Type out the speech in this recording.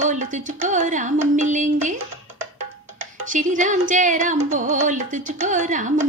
तुझको राम मिलेंगे। श्री राम जय राम बोल तुझको राम।